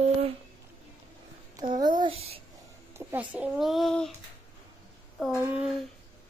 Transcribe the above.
Terus kipas ini.